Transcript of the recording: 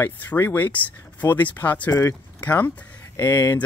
Wait 3 weeks for this part to come, and